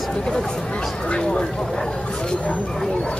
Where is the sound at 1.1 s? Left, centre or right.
Left.